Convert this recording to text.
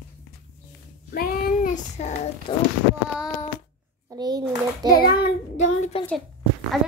Jangan dipencet. Ada.